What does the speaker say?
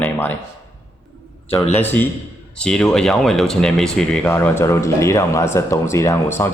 နိုင်ပါတယ်ကျွန်တော်လက်ရှိရေတိုအရောင်းအဝယ်လုပ်ချင်တဲ့မိတ်ဆွေတွေကတော့ကျွန်တော်တို့ဒီ4053ဈေးတန်းကိုစောင့်